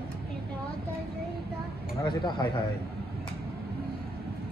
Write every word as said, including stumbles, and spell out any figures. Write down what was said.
お腹すいた。はいはい。